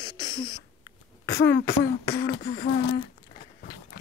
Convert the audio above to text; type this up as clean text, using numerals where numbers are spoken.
Pum, pum, pum, pum.